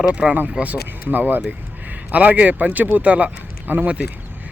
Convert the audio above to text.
ప్రాణం కోసం నవ్వాలి. అలాగే పంచభూతాల అనుమతి.